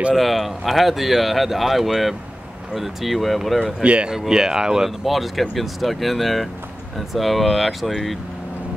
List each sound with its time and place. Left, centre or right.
0.1 s speech: centre
3.8 s speech: right
4.1 s speech: centre
5.0 s speech: centre